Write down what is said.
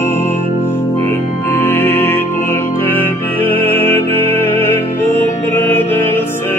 Bendito el que viene en nombre del Señor.